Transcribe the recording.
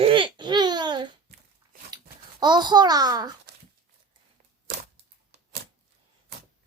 어허라.